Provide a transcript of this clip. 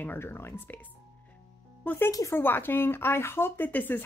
Or journaling space. Well, thank you for watching. I hope that this is